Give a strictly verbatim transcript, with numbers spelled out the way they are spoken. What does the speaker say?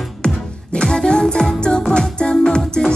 내 가벼운 태도보다 모든.